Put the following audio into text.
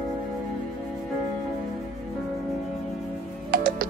(no speech)